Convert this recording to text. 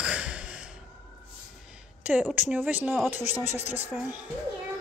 Ty, uczniu, weź no, otwórz tą siostrę swoją. Nie.